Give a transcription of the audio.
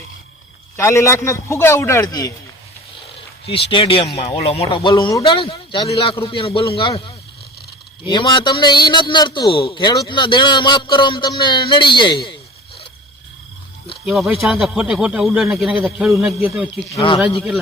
40 લાખ ના ફુગા ઉડાડી દઈએ ઈ સ્ટેડિયમમાં. ઓલો મોટો બલૂન ઉડાડે ને, 40 લાખ રૂપિયાનો બલૂન આવે, એમાં તમને ઈ નથી નડતું. ખેડૂતના દેણા માફ કરવામાં તમને નડી જાય. એવા પૈસા હતા ખોટે ખોટા ઉડાડ નાખી, એના કરતા ખેડૂત નાખી દેતા હોય, ખેડૂત રાજી કેટલા.